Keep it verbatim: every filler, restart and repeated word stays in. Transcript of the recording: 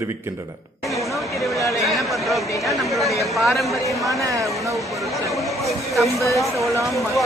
தெரிவிக்கின்றனர். இந்த உணவு திருவிழாவில் என்ன பண்ணுறோம் அப்படின்னா, நம்மளுடைய பாரம்பரியமான உணவுப் பொருட்கள் கம்பு, சோளம்.